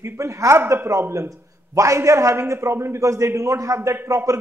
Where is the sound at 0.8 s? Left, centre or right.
Right.